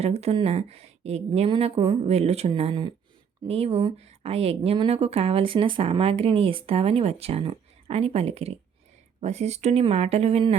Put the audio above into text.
జరుగుతున్న యజ్ఞమునకు వెళ్ళుచున్నాను. నీవు ఆ యజ్ఞమునకు కావలసిన సామాగ్రిని ఇస్తావని వచ్చాను అని పలికిరి. వశిష్ఠుని మాటలు విన్న.